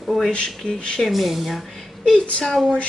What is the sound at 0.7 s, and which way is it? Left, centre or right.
Speech, centre.